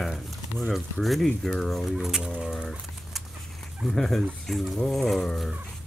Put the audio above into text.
What a pretty girl you are. Yes, you are.